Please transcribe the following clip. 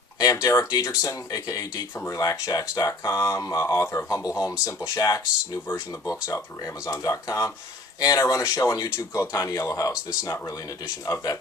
Hey, I'm Derek Diedricksen, aka Deke from RelaxShacks.com, author of Humble Home, Simple Shacks, new version of the book's out through Amazon.com, and I run a show on YouTube called Tiny Yellow House. This is not really an edition of that.